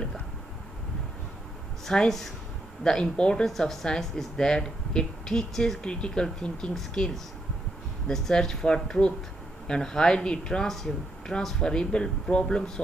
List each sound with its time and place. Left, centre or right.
1.9 s speech: centre
3.4 s speech: centre